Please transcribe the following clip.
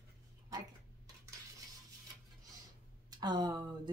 Like it. Oh,